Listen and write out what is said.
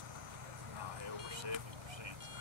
Oh, over 70%.